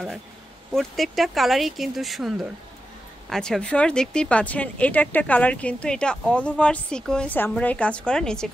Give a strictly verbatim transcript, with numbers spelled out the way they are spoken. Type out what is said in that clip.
Colour, প্রত্যেকটা কালারই কিন্তু সুন্দর। আচ্ছা ভিউয়ার্স, দেখতেই পাচ্ছেন এটা একটা কালার কিন্তু, এটা all over sequence embroidery কাজ করা, নিচে।